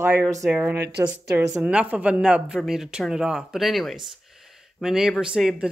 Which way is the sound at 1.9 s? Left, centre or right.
Right.